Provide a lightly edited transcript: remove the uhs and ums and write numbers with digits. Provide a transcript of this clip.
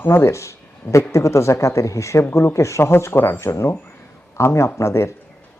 আপনাদের ব্যক্তিগত যাকাতের হিসেবগুলোকে সহজ করার জন্য আমি আপনাদের